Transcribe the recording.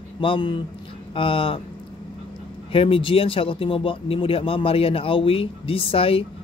Ma'am Hermigian, shout out nimo diha, Ma'am Maria Naawi, Disay.